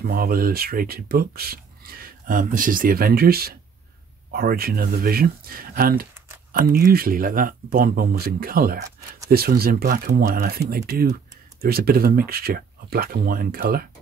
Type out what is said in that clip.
Marvel Illustrated books. This is the Avengers, Origin of the Vision, and unusually, like that Bond one was in colour, this one's in black and white, and I think there is a bit of a mixture of black and white and colour.